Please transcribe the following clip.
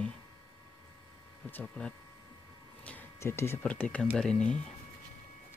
Coklat. Jadi seperti gambar ini.